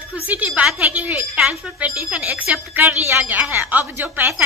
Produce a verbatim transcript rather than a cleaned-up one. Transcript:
खुशी की बात है कि transfer petition accept कर लिया गया है। अब जो पैसा।